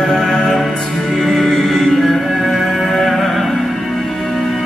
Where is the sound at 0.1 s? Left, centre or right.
Centre.